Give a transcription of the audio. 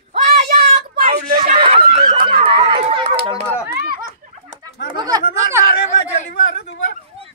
ओ यार। मार, मार, मार, मार, मार, जल्दी मार तू।